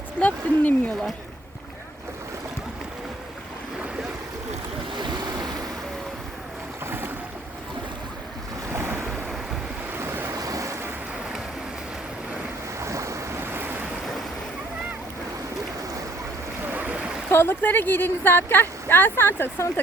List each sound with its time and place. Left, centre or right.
0.2 s speech: centre
4.9 s waves: right
6.8 s boat: right
8.7 s waves: right
10.0 s waves: right
10.4 s waves: right
12.8 s waves: right
16.6 s stream: right
17.3 s a woman's voice: left